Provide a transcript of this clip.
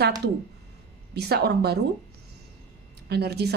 Satu, bisa orang baru, energi.